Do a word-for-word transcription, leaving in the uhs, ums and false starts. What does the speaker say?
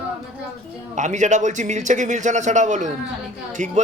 আমি যেটা বলছি মিলছে কি মিলছে না সেটা বলুন। ঠিক।